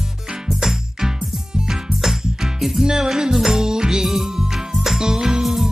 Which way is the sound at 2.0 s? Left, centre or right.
Centre.